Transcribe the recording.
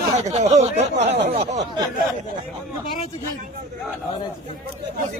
12चं घ्यायचं.